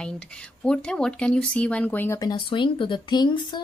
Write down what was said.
Fourth है what can you see when going up in a swing. तो the things.